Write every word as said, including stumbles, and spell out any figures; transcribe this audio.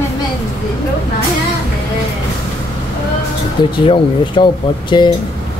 Tôi chỉ dùng cái sâu bỏ chê.